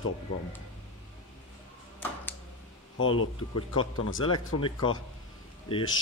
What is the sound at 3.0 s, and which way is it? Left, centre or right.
Speech, left.